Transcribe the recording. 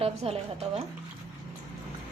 खराब झाला आहे हा तवा.